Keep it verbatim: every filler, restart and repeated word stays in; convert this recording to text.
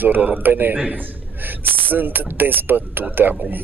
Europene sunt dezbătute acum.